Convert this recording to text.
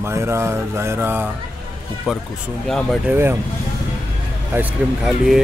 मायरा, जायरा, ऊपर कुसुम, यहाँ बैठे हुए हम आइसक्रीम खा लिए।